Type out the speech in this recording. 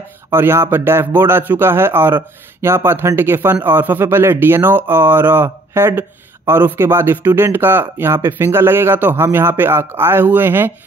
और यहाँ पर डैशबोर्ड आ चुका है और यहाँ पर ऑथेंटिकेशन और सबसे पहले DNO और हेड और उसके बाद स्टूडेंट का यहाँ पे फिंगर लगेगा। तो हम यहाँ पे आए हुए हैं।